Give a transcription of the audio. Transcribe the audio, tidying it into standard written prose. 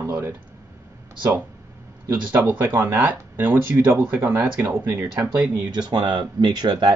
Downloaded. So you'll just double click on that, and then once you double click on that, it's going to open in your template, and you just want to make sure that that